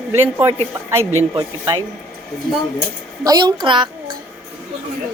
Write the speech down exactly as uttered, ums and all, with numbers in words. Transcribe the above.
Blend forty-five. Ay, Blend forty-five. O yung crack.